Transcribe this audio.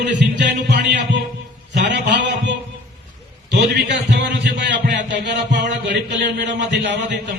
સિંચાઈનું પાણી આપો, સારા ભાવ આપો, તો જ વિકાસ થવાનો છે ભાઈ. આપણે આ તગારા પાવડા ગરીબ કલ્યાણ મેળામાંથી લાવવાથી.